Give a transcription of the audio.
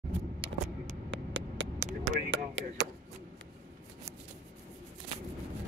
Where you go?